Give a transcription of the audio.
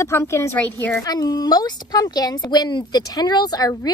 The pumpkin is right here. On most pumpkins, when the tendrils are